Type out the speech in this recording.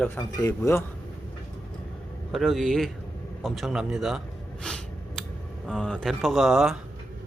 상태이고요. 화력이 엄청납니다. 댐퍼가.